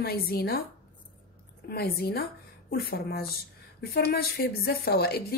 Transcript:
مايزينا والفرماج. الفرماج فيه بزاف فوائد.